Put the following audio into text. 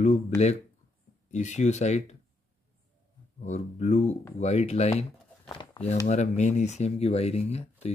Blue black ECU side और blue white line, ये हमारा मेन ECM की वायरिंग है। तो।